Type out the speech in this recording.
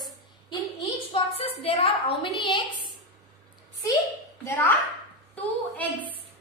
In each boxes there are how many eggs? See, there are 2 eggs.